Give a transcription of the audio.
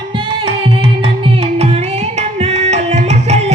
நன்னே நானே நன்னா. சொல்லம்மா சொல்லு.